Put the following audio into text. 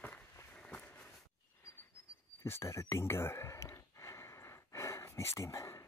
Just at a dingo. Missed him.